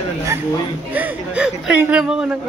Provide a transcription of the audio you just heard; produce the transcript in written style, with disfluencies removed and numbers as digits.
Pahiram ako ng